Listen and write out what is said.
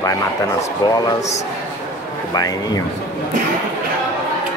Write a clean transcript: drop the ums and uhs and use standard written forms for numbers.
Vai matando as bolas, o Baianinho.